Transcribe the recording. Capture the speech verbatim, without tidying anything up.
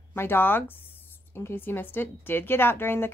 My dogs, in case you missed it, did get out during the